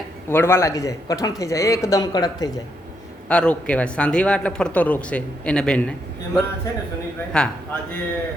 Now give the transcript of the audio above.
વળવા લાગી જાય, કઠણ થઈ જાય, એકદમ કડક થઈ જાય. આ રોગ કહેવાય સાંધિવા, એટલે ફરતો રોગ છે એને બેનને. એમાં છે ને સુનિલભાઈ, હા. આજે.